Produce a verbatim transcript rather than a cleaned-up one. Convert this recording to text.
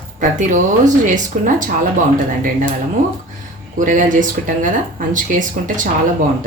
ప్రతిరోజు చేసుకున్నా చాలా బాగుంటుందండి. ఎండాకాలము కూరగాయలు చేసుకుంటాం కదా, అంచుకేసుకుంటే చాలా బాగుంటుంది.